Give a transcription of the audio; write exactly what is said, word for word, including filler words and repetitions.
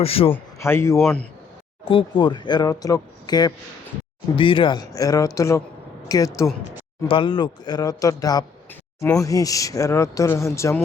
পশু হাইওয়ান। কুকুর এর অর্থ হলো ক্যাপ। বিড়াল এর অর্থ হলো কেতু। ভাল্লুক এর অর্থ ডাব। মহিষ এর অর্থ। জামু।